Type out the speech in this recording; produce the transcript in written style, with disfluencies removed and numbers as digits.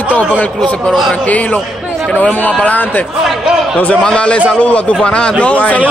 Topo en el cruce, pero tranquilo, que nos vemos más para adelante. Entonces, mándale saludos a tu fanático. No, un saludo.